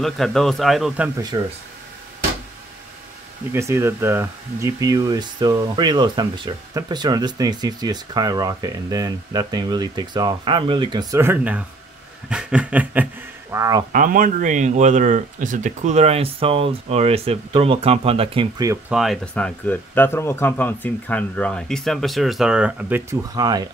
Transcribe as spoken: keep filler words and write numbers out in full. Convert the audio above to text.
Look at those idle temperatures. You can see that the G P U is still pretty low temperature. Temperature on this thing seems to just skyrocket, and then that thing really takes off. I'm really concerned now. Wow. I'm wondering whether is it the cooler I installed or is it thermal compound that came pre-applied that's not good. That thermal compound seemed kind of dry. These temperatures are a bit too high.